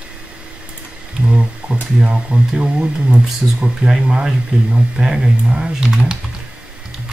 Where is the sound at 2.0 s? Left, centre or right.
Centre.